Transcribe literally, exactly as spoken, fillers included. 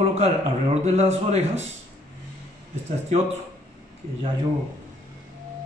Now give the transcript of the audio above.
Colocar alrededor de las orejas está este otro, que ya yo.